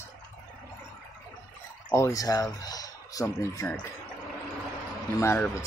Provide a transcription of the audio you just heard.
Always have something to drink, no matter if it's